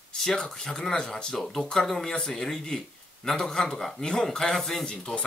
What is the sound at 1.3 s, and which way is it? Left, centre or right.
Speech, centre.